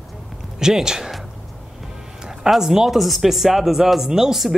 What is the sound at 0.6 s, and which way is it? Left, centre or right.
Speech, centre.